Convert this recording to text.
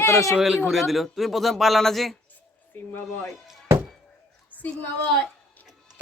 তাহলে সোহেল ঘুরিয়ে দিল। তুমি প্রথমে পারলা না যে? Sigma boy. Sigma boy.